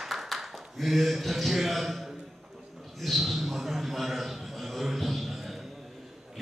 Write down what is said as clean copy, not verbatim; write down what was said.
మీరు చర్చికి వెళ్ళాలి, యేసు గురించి మాట్లాడుతుంటే వాళ్ళు గౌరవించాల్సిన.